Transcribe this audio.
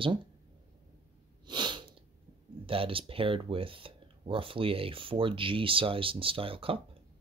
That is paired with roughly a 4G size and style cup.